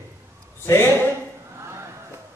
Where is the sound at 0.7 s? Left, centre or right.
Left.